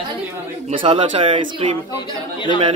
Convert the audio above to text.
मसाला चाय, आइसक्रीम। नहीं, मैं।